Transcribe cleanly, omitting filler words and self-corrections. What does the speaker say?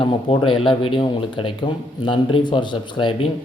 நம்ம போடுற எல்லா வீடியோவும் உங்களுக்கு கிடைக்கும். நன்றி ஃபார் சப்ஸ்கிரைபிங்.